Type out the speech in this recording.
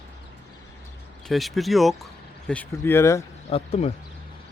Keşbir yok. Keşbir bir yere attı mı?